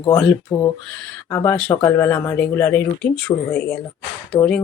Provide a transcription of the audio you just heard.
গল্প। আবার সকালবেলা আমার রেগুলারের রুটিন শুরু হয়ে গেল। তো।